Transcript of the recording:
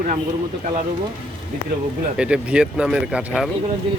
রামগরুর মতো কালার হবো, ভিতরে হবো গোলাপি। এটা ভিয়েতনামের কাঁঠাল। এগুলো জিনিস।